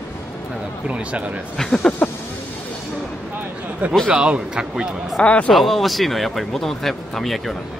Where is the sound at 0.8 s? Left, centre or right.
Right.